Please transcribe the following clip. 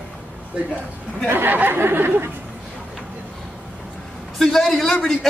They passed. See, Lady Liberty.